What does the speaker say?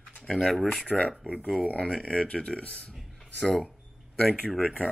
And that wrist strap would go on the edge of this. So, thank you, Raycon.